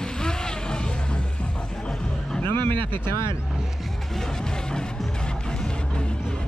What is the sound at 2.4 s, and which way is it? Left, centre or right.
Speech, left.